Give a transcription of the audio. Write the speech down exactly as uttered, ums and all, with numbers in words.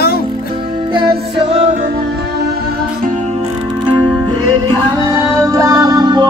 It's over now. They're coming.